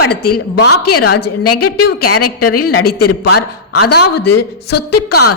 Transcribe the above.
படத்தில் பாக்யராஜ் நெகட்டிவ் கேரக்டரில் நடித்திருப்பார். அதாவது சொத்துக்காக.